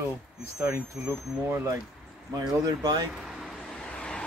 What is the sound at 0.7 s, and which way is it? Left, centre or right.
Speech, right.